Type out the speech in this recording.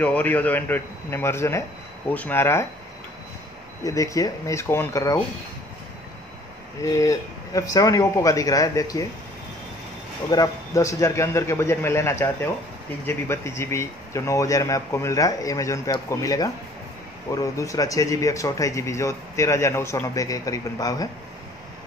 Oreo जो Android version है वो उसमें आ रहा है। ये देखिए, मैं इसको ऑन कर रहा हूँ। ये F7 ही ओप्पो का दिख रहा है। देखिए, अगर आप 10,000 के अंदर के बजट में लेना चाहते हो, 3 GB 32 GB जो 9,000 में आपको मिल रहा है, अमेजोन पे आपको मिलेगा। और दूसरा 6 GB 128 GB जो 13,990 के करीबन भाव है।